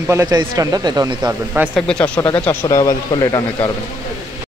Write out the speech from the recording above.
সিম্পলে চাই স্ট্যান্ডার্ড, এটাও নিতে পারবেন। প্রাইস থাকবে 400 টাকা, 400 টাকা বাজেট করলে এটাও নিতে পারবেন।